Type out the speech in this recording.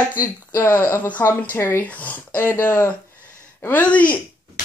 Good of a commentary, and really.